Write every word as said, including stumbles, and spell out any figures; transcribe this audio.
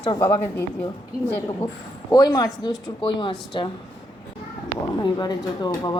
ওর বাবাকে দিয়ে দিও যেটুকু। কই মাছ, দুষ্টুর কই মাছটা গরম। এবারে যত বাবা।